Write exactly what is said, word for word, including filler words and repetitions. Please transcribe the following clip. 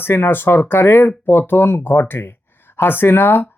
হাসিনা সরকারের পতন ঘটে। হাসিনা।